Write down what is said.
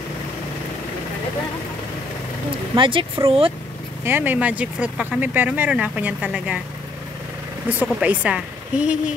Magic fruit. Ayan, may magic fruit pa kami. Pero meron na ako niyan talaga. Gusto ko pa isa. Hihihi.